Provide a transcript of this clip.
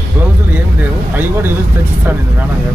గ్లౌజులు ఏం లేవు, అవి కూడా ఈరోజు తెచ్చిస్తాను నేను మేడం గారు.